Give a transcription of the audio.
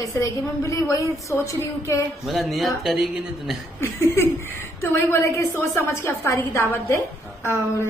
कैसे रहेगी? मैं बोली वही सोच रही हूँ कि बोला नियत करेगी नहीं तूने। तो वही बोले कि सोच समझ के अफ्तारी की दावत दे और।